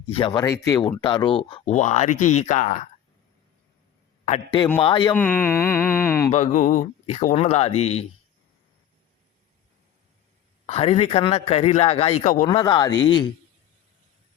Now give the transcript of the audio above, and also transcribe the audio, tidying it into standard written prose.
ఎవరైతే ఉంటారో వారికి ఇక అట్టే మాయం బగు. ఇక ఉన్నదా అది? హరిని కన్నా కరిలాగా ఇక ఉన్నదా అది?